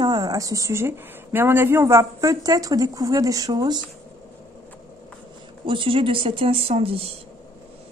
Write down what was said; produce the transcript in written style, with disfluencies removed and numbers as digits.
Hein, à ce sujet. Mais à mon avis, on va peut-être découvrir des choses au sujet de cet incendie.